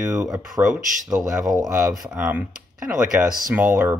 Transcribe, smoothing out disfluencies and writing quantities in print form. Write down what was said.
Approach the level of kind of like a smaller